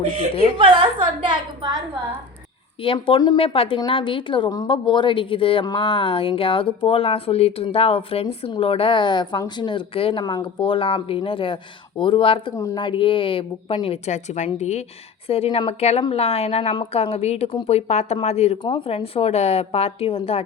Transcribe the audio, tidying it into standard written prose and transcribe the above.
முடிஞ்சுது. இப்பதான் சொன்னேன், அங்க பாருவா. என் பொண்ணுமே பார்த்தீங்கன்னா வீட்டில் ரொம்ப போர் அடிக்குது அம்மா, எங்கேயாவது போகலாம் சொல்லிகிட்டு இருந்தா, அவள் ஃப்ரெண்ட்ஸுங்களோட ஃபங்க்ஷன் இருக்குது, நம்ம அங்கே போகலாம் அப்படின்னு ஒரு வாரத்துக்கு முன்னாடியே புக் பண்ணி வச்சாச்சு வண்டி. சரி நம்ம கிளம்பலாம், ஏன்னா நமக்கு அங்கே வீட்டுக்கும் போய் பார்த்த மாதிரி இருக்கும், ஃப்ரெண்ட்ஸோட பார்ட்டியும் வந்து.